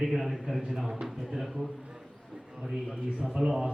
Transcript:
వేదికను అలంకరించిన పెద్దలకు, మరి ఈ సభలో.